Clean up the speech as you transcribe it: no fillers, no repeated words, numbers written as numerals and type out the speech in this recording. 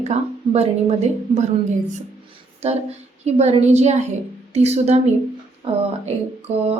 एका बरणीमध्ये भरून घ्यायचं. तर ही बरणी जी आहे तीसुद्धा मी एक.